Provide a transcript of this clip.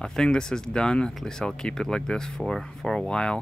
I think this is done. At least I'll keep it like this for a while.